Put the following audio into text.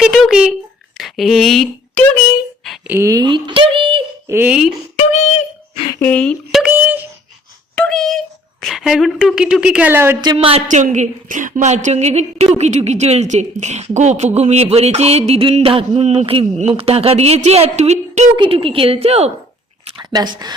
টুকি, এই টুকি, এই টুকি, এই টুকি, এই টুকি টুকি। এখন টুকি টুকি খেলা হচ্ছে মার সঙ্গে, মার সঙ্গে এখন টুকি টুকি চলছে। গোপু ঘুমিয়ে পড়েছে, দিদুন মুখে মুখ ঢাকা দিয়েছে, আর তুমি টুকি টুকি খেলছো। ব্যাস।